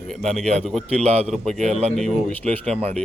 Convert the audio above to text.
ನನಗೆ ಅದು ಗೊತ್ತಿಲ್ಲ, ಅದ್ರ ಬಗ್ಗೆ ಎಲ್ಲ ನೀವು ವಿಶ್ಲೇಷಣೆ ಮಾಡಿ.